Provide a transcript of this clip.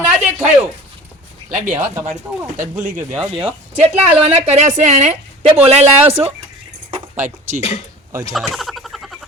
ના દેખાયો. એટલે બેહો, તમારી તો વાત જ ભૂલી ગયો. બેહો બેહો. કેટલા હાલવાના કર્યા છે એણે તે બોલાઈ લાવ્યો છું? 25,000.